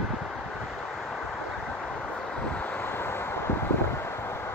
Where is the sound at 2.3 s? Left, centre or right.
Centre.